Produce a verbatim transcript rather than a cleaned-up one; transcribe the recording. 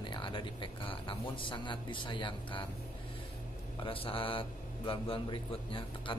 yang ada di P K. Namun sangat disayangkan pada saat bulan-bulan berikutnya tekanan.